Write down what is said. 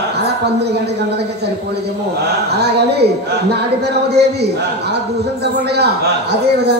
అలా 12 గంటలకి సరిపోలేదేమో. అలాగని నాటి పెరమదేవి అలా కూర్చుంటా ఉండగా అదే విధంగా.